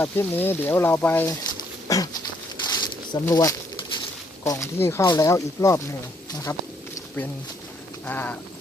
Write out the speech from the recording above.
คลิปนี้เดี๋ยวเราไป สำรวจ กล่องที่เข้าแล้วอีกรอบหนึ่งนะครับ เป็น